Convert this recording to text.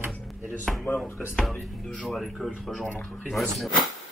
Et les seuls mois, en tout cas, c'était un rythme 2 jours à l'école, 3 jours en entreprise. Ouais, c'est